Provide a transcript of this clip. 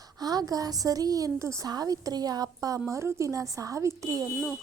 ಆಗ ಸರಿ ಎಂದು ಸಾವಿತ್ರಿಯ ಅಪ್ಪ ಮರುದಿನ ಸಾವಿತ್ರಿಯನ್ನು.